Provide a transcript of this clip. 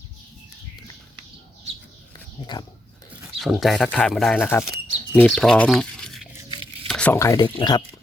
นี่ครับ สนใจทักทายมาได้นะครับ มีดพร้อม สองไข่เด็กนะครับ